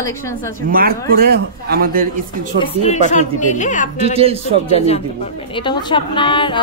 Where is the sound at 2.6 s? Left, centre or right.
Left.